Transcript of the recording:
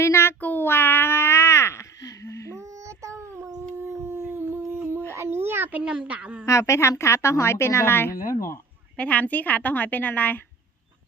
น่ากลัว มือต้องมืออันนี้อะเป็นดำ ไปทำขาตาหอยเป็นอะไร แล้วเนาะ ไปถามซิขาตาหอยเป็นอะไร